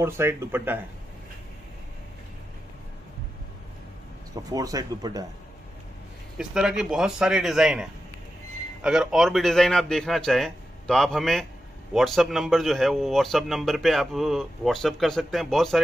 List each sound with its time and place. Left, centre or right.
0.0 s speech: centre
4.5 s speech: centre
6.3 s a man's voice: centre